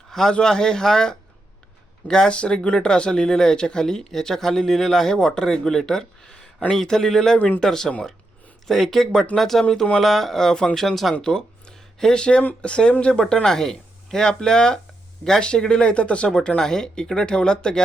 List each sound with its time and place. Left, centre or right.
0.1 s a man's voice: centre
11.2 s speech: centre